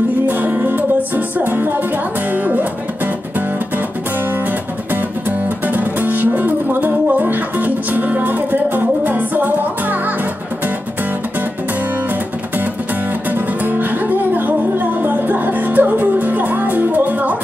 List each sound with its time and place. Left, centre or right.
0.3 s music: right
5.7 s music: right
13.3 s music: right